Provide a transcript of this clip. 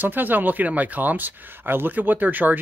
Sometimes I'm looking at my comps, I look at what they're charging.